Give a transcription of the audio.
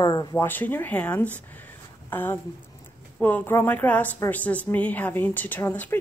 Or washing your hands will grow my grass versus me having to turn on the sprinkler.